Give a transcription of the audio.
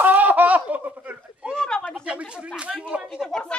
ও বাবা।